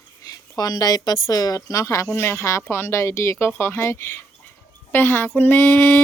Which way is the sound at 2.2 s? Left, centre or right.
Left.